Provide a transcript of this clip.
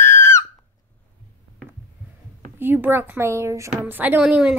You broke my eardrums. I don't even